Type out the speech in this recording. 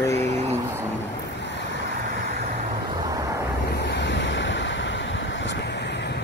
Crazy.